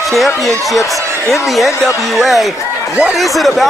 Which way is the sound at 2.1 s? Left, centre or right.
Centre.